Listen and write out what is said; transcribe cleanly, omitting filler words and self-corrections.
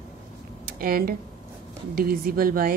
and divisible by.